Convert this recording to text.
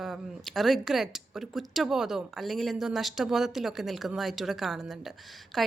Regret, ഒരു കുറ്റബോധവും അല്ലെങ്കിൽ എന്തോ നഷ്ടബോധത്തിലൊക്കെ നിൽക്കുന്നതായിട്ടിവിടെ കാണുന്നുണ്ട്.